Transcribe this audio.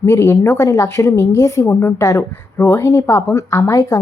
మీరు ఎన్నో కొన్ని లక్షలు మింగేసి ఉండుంటారు. రోహిణి పాపం అమాయకంగా.